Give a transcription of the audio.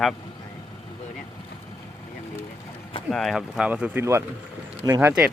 ครับ เบอร์เนี้ย ยังดีเลย ได้ครับลูกค้ามาซื้อซีลวด157